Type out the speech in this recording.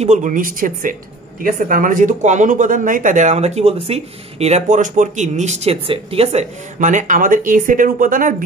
বলবো? নিশ্ছেদ সেট, ঠিক আছে? তার মানে যেহেতু কমন উপাদান নাই, তাই আমরা কি বলতেছি, এরা পরস্পর কি নিশ্ছেদ সেট, ঠিক আছে? মানে আমাদের এ সেটের উপাদান আর বি।